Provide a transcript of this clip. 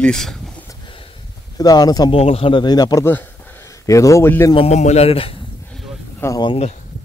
Please, ഇതാണ് സംഭവങ്ങൾ കണ്ടത്. ഇതിനപ്പുറത്ത് ഏതോ വലിയ മമ്മം മലയാളിയുടെ വങ്ക.